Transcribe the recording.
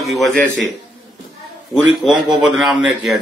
की वजह से पूरी कौम को बदनाम नहीं किया।